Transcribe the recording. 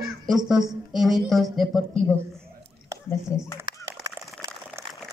Estos eventos deportivos. Gracias.